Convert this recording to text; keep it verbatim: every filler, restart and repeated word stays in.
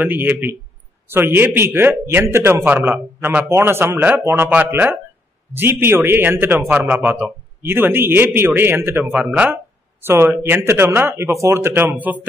வந்து AB. So ஏபிக்கு nth term formula நம்ம போன சம்ல போன பார்ட்ல ஜிபி உடைய nth term formula பார்த்தோம். இது வந்து ஏபி உடைய nth term formula. So nth டேர்ம்னா இப்போ fourth term, fifth.